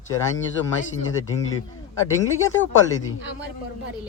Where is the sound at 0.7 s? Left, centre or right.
Left.